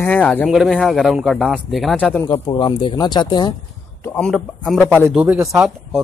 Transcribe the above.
हैं, आजमगढ़ में है। अगर उनका डांस देखना चाहते हैं, उनका प्रोग्राम देखना चाहते हैं तो आम्रपाली दुबे के साथ और।